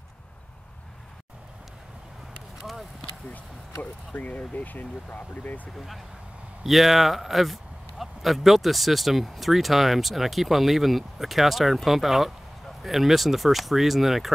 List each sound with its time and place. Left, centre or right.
2.6 s clip-clop: centre
4.1 s speech: left
6.6 s speech: centre